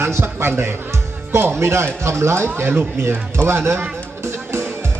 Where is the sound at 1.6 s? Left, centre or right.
Right.